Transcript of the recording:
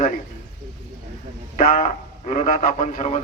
झाली, त्या विरोधात आपण सर्व.